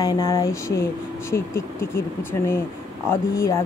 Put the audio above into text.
নায়নারা এসে সেই টিকটিকির পিছনে অধীর।